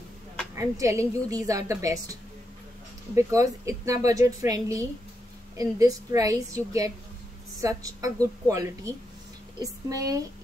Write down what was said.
I am telling you, these are the best because इतना budget friendly, in this price you get such a good quality. इसमें।